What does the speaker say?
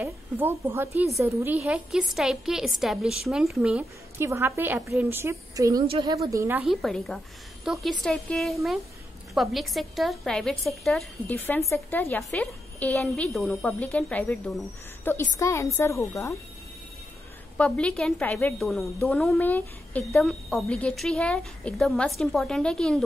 वो बहुत ही ज़रूरी है किस टाइप के एस्टेब्लिशमेंट में कि वहाँ पे अप्रेंटिसशिप ट्रेनिंग जो है वो देना ही पड़ेगा। तो किस टाइप के में, public sector, private sector, defence sector या फिर A and B दोनों, public and private दोनों। तो इसका आंसर होगा public and private दोनों। दोनों में एकदम ऑब्लिगेटरी है, एकदम मस्ट इंपॉर्टेंट है कि इन।